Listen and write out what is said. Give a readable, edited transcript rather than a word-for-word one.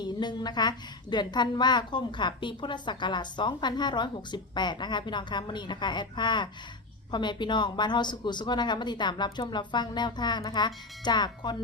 1 นะคะ เดือนธันวาคมค่ะ ปีพุทธศักราช 2568 นะคะ พี่น้องคะ มื้อนี้นะคะ แอดพาพ่อแม่พี่น้องบ้านเฮาสุขุสุขคนนะคะ มาติดตามรับชมรับฟังแนวทางนะคะ จากคน